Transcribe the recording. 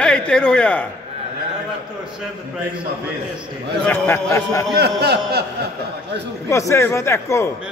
Aí, Teruya? Estava torcendo para isso acontecer. Mais um. Você, Vandeco?